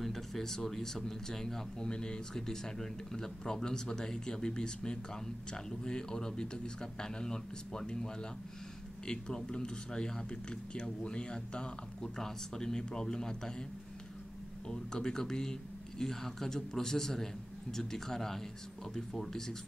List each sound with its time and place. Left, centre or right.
0.0 s speech: centre
14.7 s speech: centre